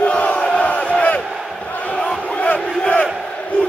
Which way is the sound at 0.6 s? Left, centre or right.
Left.